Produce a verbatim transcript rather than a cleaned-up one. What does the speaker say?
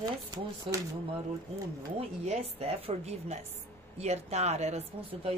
Răspunsul numărul unu este forgiveness. Iertare. Răspunsul tău.